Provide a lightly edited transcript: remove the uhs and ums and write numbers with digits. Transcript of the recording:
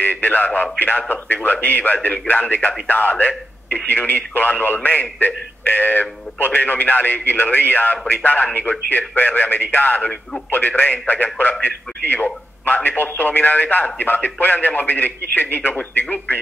Della finanza speculativa e del grande capitale che si riuniscono annualmente. Potrei nominare il RIA britannico, il CFR americano, il gruppo dei 30 che è ancora più esclusivo, ma ne posso nominare tanti, ma se poi andiamo a vedere chi c'è dietro questi gruppi,